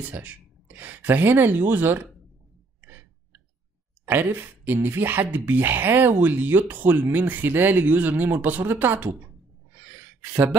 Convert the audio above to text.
Hash. فهنا ال user عرف ان في حد بيحاول يدخل من خلال ال username وال password بتاعته.